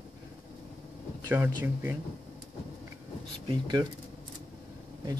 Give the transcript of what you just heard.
Charging pin, speaker. এই।